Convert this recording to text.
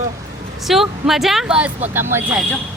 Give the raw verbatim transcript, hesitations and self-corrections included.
શું મજા? બસ બકા, મજા જો.